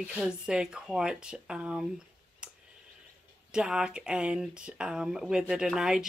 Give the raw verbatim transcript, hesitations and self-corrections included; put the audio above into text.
Because they're quite um, dark and um, weathered and aged.